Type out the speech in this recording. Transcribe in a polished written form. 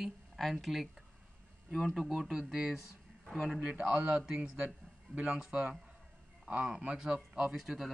And click. You want to go to this, you want to delete all the things that belongs for Microsoft Office 2000.